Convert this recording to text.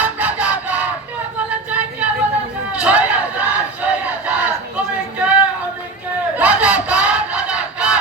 রাজাকার। কে বলেছে, কে বলেছে? স্বৈরাচার, স্বৈরাচার। তুমি কে, আমি কে? রাজাকার, রাজাকার।